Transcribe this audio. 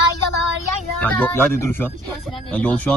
Yaylalar yaylalar. Yani yol, yayla dur şu an. Yani yol şu an.